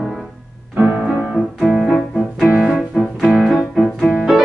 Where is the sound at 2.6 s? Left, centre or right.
Centre.